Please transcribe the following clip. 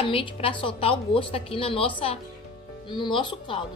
Para soltar o gosto aqui no nosso caldo.